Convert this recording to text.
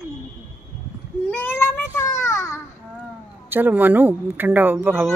मेला में था। चलो मनु, ठंडा।